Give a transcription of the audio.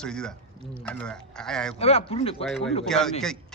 So dida. Ando aya ko. Ebe purunde ko, purunde ko.